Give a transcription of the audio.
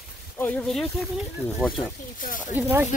Oh, you're videotaping it? Yeah, watch out. Even I can.